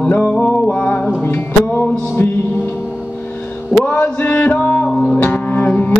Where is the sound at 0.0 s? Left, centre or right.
Left.